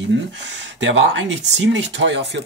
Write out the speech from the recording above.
Der war eigentlich ziemlich teuer,